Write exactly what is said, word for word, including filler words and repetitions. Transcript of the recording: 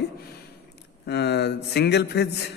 Single phase.